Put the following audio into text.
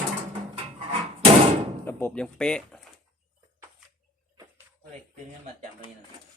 ระบบยังเป๊ะ ก็เลยเป็นเงินมัดจำไปนั่น